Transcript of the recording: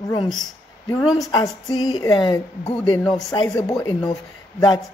Rooms. The rooms are still good enough, sizable enough that.